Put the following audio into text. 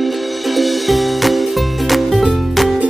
(no speech)